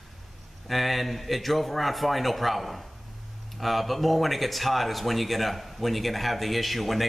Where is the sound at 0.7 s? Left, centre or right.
Centre.